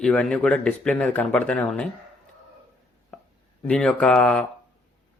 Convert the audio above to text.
ఇవన్నీ కూడా డిస్ప్లే మీద కనపడుతూనే ఉన్నాయి. దీని యొక్క